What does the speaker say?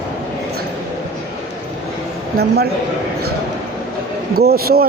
നമ്മൾ ഗോസോ.